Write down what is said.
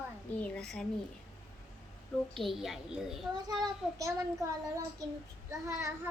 นี่นะคะนี่ ลูกใหญ่ ๆ เลย เพราะว่าถ้าเราปลูกแก้วมังกรแล้วเรากินแล้วถ้าเรา